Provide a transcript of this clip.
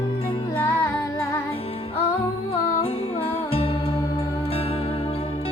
นั้นละลายโอ้โอ้โอ้